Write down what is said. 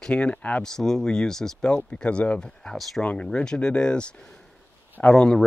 Can absolutely use this belt because of how strong and rigid it is. Out on the